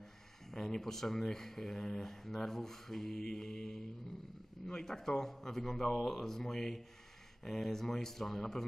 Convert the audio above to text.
niepotrzebnych nerwów i no i tak to wyglądało z mojej strony. Na pewno.